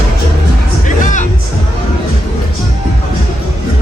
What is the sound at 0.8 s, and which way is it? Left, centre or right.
Music, left.